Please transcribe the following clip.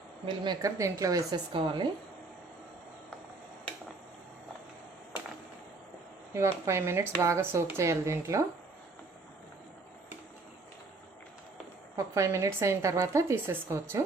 Meal maker దీంట్లో వేసేసుకోవాలి. ఇవి ఒక 5 మినిట్స్ బాగా సోక్ చేయాలి దీంట్లో. ఒక 5 మినిట్స్ అయిన తర్వాత తీసేసుకోవచ్చు.